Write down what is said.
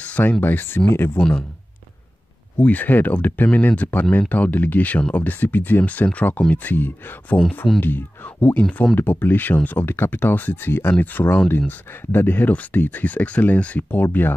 Signed by Simi Evona, who is head of the Permanent Departmental Delegation of the CPDM Central Committee for Mfoundi, who informed the populations of the capital city and its surroundings that the head of state, His Excellency Paul Biya,